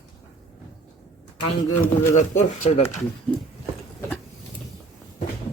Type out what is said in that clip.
আঙ্গের করছে কি?